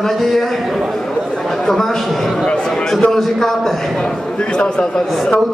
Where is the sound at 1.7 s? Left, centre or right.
Centre.